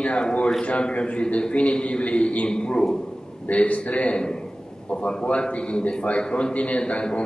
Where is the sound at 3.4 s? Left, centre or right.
Left.